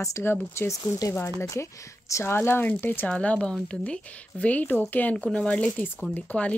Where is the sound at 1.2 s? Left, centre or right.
Left.